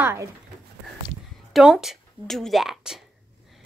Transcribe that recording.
Don't do that.